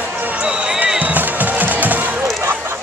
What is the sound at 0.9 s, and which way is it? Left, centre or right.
Music, right.